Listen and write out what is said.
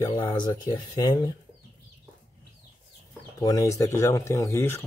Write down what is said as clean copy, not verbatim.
Pela asa aqui é fêmea. Porém, esse daqui já não tem um risco.